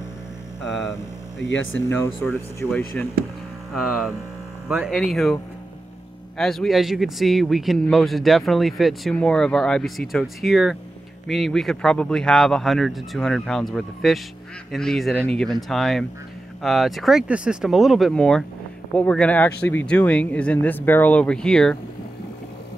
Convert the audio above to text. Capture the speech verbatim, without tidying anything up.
Um, a yes and no sort of situation. Um, but anywho, as we as you can see, we can most definitely fit two more of our I B C totes here, meaning we could probably have a hundred to two hundred pounds worth of fish in these at any given time. Uh, to crank the system a little bit more, what we're gonna actually be doing is in this barrel over here,